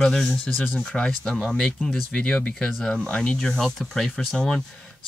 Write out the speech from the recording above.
Brothers and sisters in Christ, I'm making this video because I need your help to pray for someone.